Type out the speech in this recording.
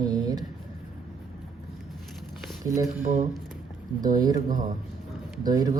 কি লিখব? দৈর্ঘ্য। দৈর্ঘ্য।